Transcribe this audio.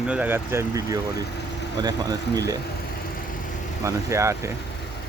জায়গাতে আমি ভিডিও করি, অনেক মানুষ মিলে, মানুষে আটে।